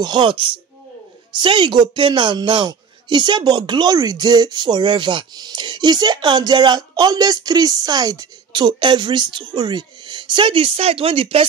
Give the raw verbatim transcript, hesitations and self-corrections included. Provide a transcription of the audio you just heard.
Hot, say e go pain am now. E say but glory dey forever. E say and there are always three sides to every story. Say the side wey the person.